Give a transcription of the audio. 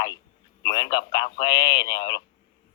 เหมือนกับกาแฟเนี่ย